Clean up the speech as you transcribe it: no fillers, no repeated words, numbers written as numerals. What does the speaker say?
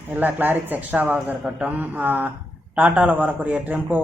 இல்லை கிளாரிக்ஸ் எக்ஸ்ட்ராவாக இருக்கட்டும், டாட்டாவில் வரக்கூடிய ட்ரெம்போ.